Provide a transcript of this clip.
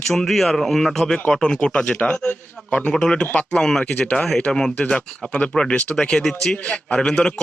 চুনরি আর ওন্নাটা হবে কটন কোটা, যেটা কটন কোটা হলো একটু পাতলা ওন্না আর কি, যেটা এটার মধ্যে যাক আপনাদের পুরো ড্রেসটা দেখিয়ে দিচ্ছি। আর এটা কিন্তু অনেক।